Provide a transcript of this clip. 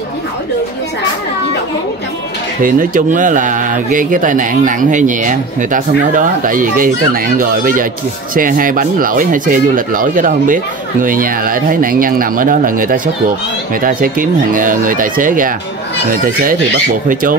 Chỉ hỏi đường vô xã chỉ đầu thú chấm. Thì nói chung là gây cái tai nạn nặng hay nhẹ người ta không nói đó, tại vì gây tai nạn rồi bây giờ xe hai bánh lỗi hay xe du lịch lỗi cái đó không biết, người nhà lại thấy nạn nhân nằm ở đó là người ta sốt ruột, người ta sẽ kiếm người tài xế ra, người tài xế thì bắt buộc phải trốn.